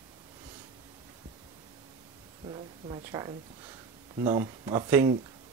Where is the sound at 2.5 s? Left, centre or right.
Centre.